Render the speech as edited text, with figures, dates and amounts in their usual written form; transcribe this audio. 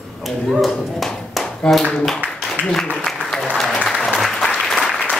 Kendinize. Kaybedin.